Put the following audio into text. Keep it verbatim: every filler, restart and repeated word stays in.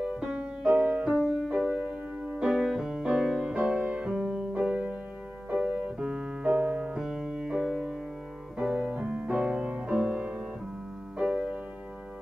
(no speech)